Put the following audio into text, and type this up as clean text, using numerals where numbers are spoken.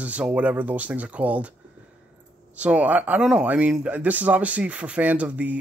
Or whatever those things are called. So I don't know. I mean, this is obviously for fans of the